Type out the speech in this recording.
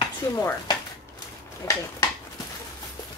Two more, I think.